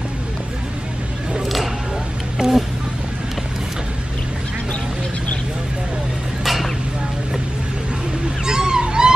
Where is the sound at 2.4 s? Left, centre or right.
Right.